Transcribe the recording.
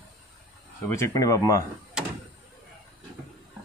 So போய் check பண்ணி பார்ப்போமா?